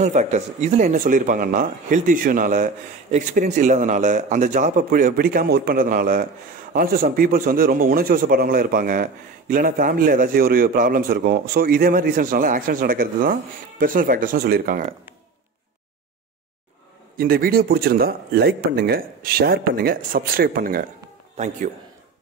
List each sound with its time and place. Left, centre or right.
0.0 s a man's voice: right
17.2 s a man's voice: right